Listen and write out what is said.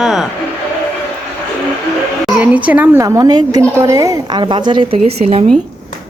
যে নিচে নামলাম অনেক দিন পরে, আর বাজারে তো গেছিলামই।